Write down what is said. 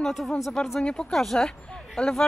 No to wam za bardzo nie pokażę, ale